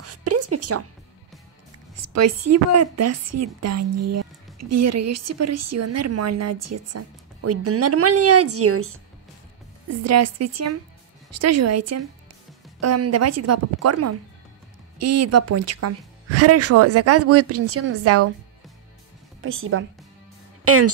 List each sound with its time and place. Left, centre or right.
0.0 s a sound: right
2.0 s speech: right
9.8 s speech: right
19.4 s speech: right